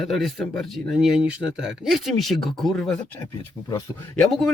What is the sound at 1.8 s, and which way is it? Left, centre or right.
Speech, centre.